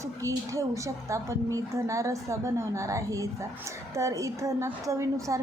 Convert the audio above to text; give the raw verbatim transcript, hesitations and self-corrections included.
सुकी ठेवू शकता, पण मी इथं ना रस्सा बनवणार आहे याचा. तर इथं ना चवीनुसार.